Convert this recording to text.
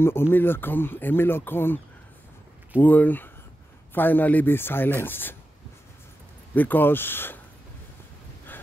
Emilokan will finally be silenced because.